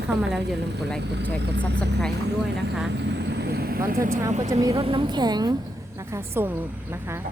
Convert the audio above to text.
เข้ามาแล้วอย่าลืมกดไลค์กดแชร์กด Subscribe ให้ด้วยนะคะ นี่ตอนเช้าๆก็จะมีรถน้ำแข็งนะคะ ส่งนะคะ